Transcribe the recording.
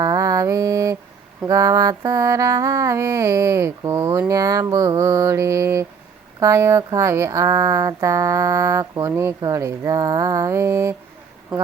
जावे, गावात राहावे कोण्या बळे? काय खावे आता, कोणीकडे जावे?